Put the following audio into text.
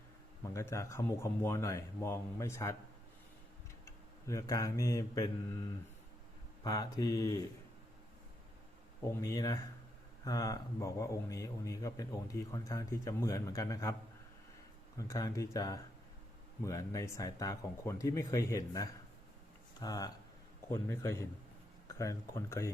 มันก็จะขมุกขมัวหน่อยมองไม่ชัด เรือกลางนี่เป็น พระที่ องค์นี้นะ ถ้าบอกว่าองค์นี้ก็เป็นองค์ที่ค่อนข้างที่จะเหมือนเหมือนกันนะครับ ค่อนข้างที่จะ เหมือนในสายตาของคนที่ไม่เคยเห็นนะ ถ้าคนไม่เคยเห็น คนเคยเห็น